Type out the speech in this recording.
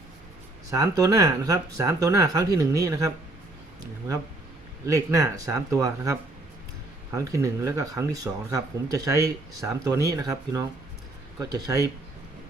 สามตัวหน้านะครับสามตัวหน้าครั้งที่หนึ่งนี้นะครับ นะครับ เลขหน้า 3 ตัวนะครับ ครั้งที่ 1 แล้วก็ครั้งที่2นะครับผมจะใช้ 3 ตัวนี้นะครับ พี่น้อง ก็จะใช้